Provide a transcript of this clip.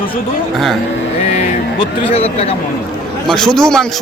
শুধু 32,000 টাকা মন। মানে শুধু মাংস।